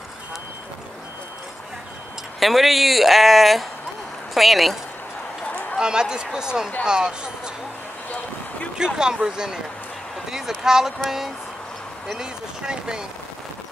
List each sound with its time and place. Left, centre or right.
2.4 s speech: centre
5.5 s a sound: left
5.8 s a man's voice: centre
8.7 s a man's voice: centre
10.6 s a man's voice: centre